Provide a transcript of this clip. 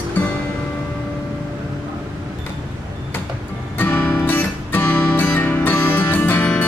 (no speech)